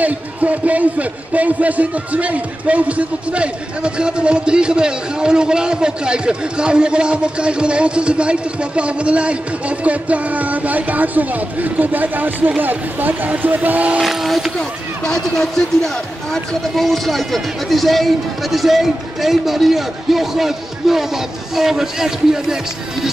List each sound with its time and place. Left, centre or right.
0.0 s a man's voice: right
14.0 s speech: centre